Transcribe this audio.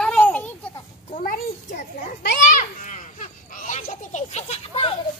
তোমার ইজ্জত না ভাইয়া। একসাথে খাইছো।